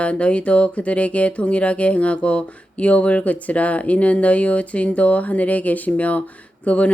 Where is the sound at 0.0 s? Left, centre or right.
Left.